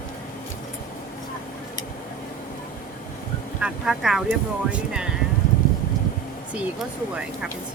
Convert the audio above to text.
อัดผ้ากาวเรียบร้อยด้วยนะ สีก็สวยค่ะเป็น